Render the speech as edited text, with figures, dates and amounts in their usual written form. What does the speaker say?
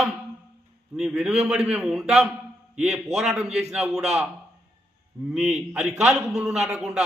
నీ వెనువెంబడి మేము ఉంటాం. ఏ పోరాటం చేసినా కూడా నీ అరికాలకు ముళ్ళు నాటకుండా.